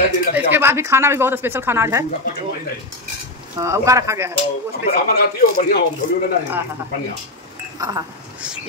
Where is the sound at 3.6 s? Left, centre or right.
Centre.